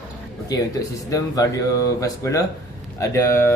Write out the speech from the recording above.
Okey, untuk sistem kardiovaskular ada.